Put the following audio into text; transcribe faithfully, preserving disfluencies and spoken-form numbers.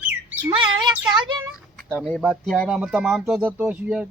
મારે હવે આવજે ને. તમે એ બાદથી આવીને આમ તમામ તો જતો છું યાર.